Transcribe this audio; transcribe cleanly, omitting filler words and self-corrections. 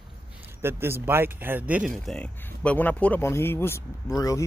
That this bike has did anything. But when I pulled up on him, he was real. He